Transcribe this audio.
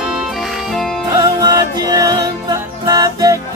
Não adianta pra ver.